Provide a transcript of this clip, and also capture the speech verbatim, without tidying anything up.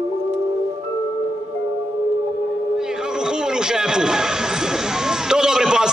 Kako kuvar u šepu. To dobre.